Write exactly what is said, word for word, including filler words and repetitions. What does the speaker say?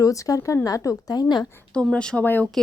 রোজকারকার নাটক, তাই না? তোমরা সবাই ওকে।